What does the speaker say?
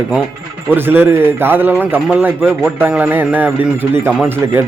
இருக்கும். ஒரு சிலர் காதுலலாம் கம்மல்லாம் இப்போ போட்டாங்களானே என்ன அப்படின்னு சொல்லி கமெண்ட்ஸில்.